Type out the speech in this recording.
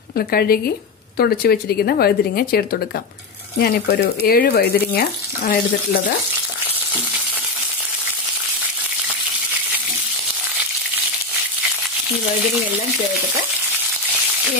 നമ്മൾ കഴുകി തുടച്ച് വെച്ചിരിക്കുന്ന വഴുതിരിങ്ങ ചേർത്ത് കൊടുക്കാം. ഞാനിപ്പോൾ ഒരു 7 വഴുതിരിങ്ങ ആണ് എടുത്തിട്ടുള്ളത്. ഈ വഴുതിരിങ്ങ എല്ലാം ചേർത്തിട്ട് ഈ